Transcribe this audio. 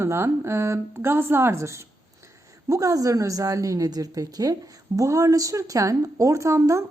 Gazlardır. Bu gazların özelliği nedir peki? Buharlaşırken ortamdan